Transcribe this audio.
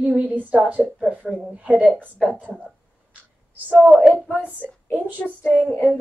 Really started preferring HEDx better. So it was interesting in